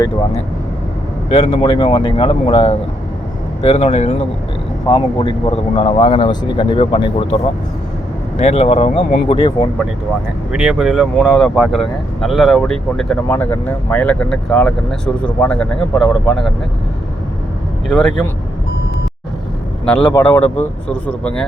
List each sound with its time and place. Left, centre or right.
1.3 s speech: centre
8.4 s speech: centre
10.5 s speech: centre
17.8 s speech: centre
19.8 s speech: centre